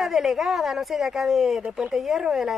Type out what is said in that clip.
Delegada, no sé, de acá de Puente Hierro, de la